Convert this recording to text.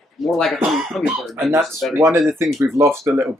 More like a hummingbird. And that's one of the things we've lost a little